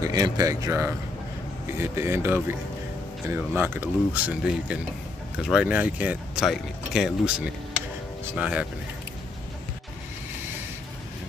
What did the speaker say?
Impact drive. You hit the end of it and it'll knock it loose, and then you can, because right now you can't tighten it, you can't loosen it. It's not happening.